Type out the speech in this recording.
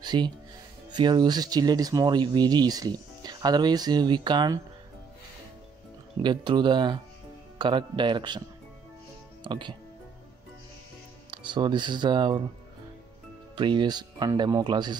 See, if you are using stylet is more very easily, otherwise we can't get through the correct direction. Okay, so this is our previous one demo class is.